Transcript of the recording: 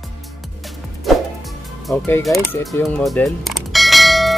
Okay guys, ito yung model.